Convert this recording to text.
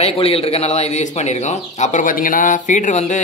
நிறைய கோழிகள் இருக்கனால தான் இது யூஸ் பண்ணியிருக்கோம். அப்புறம் பார்த்தீங்கன்னா ஃபீடர் வந்து